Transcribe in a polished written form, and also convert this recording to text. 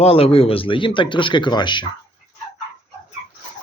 Вивезли. Їм так трошки краще.